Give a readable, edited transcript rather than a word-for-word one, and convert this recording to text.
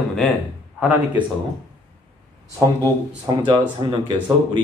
때문에 하나님께서 성부, 성자, 성령께서 우리